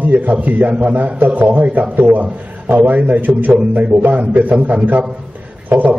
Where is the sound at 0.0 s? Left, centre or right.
Right.